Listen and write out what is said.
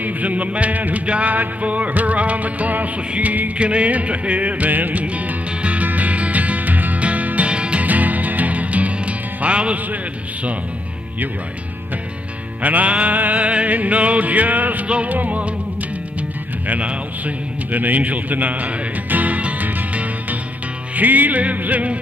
In the man who died for her on the cross so she can enter heaven. Father said, son, you're right. And I know just the woman, and I'll send an angel tonight. She lives in